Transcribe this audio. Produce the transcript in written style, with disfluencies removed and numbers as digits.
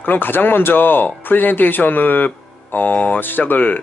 그럼 가장 먼저 프레젠테이션을 시작을